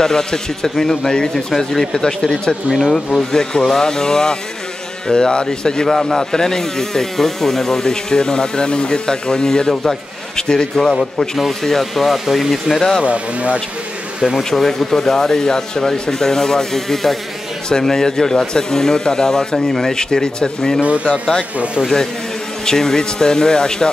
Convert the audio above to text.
20-30 minut nejvíc, my jsme jezdili 45 minut plus dvě kola, no a já když se dívám na tréninky těch kluků, nebo když přijedu na tréninky, tak oni jedou tak 4 kola, odpočnou si a to jim nic nedává, poněvadž tomu člověku to dá. Já třeba, když jsem trénoval kluky, tak jsem nejezdil 20 minut a dával jsem jim hned 40 minut a tak, protože čím víc trénuje, až ta